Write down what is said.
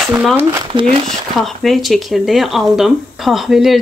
Şundan bir kahve çekirdeği aldım. Kahveleri